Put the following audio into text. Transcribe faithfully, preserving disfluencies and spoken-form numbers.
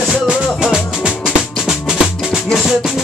I love her. Yes, I do.